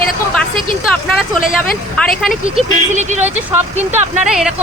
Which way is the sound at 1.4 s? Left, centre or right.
Left.